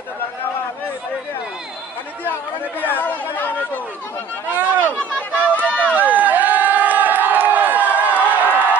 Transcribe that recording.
Panitia, orang di belakang sana itu.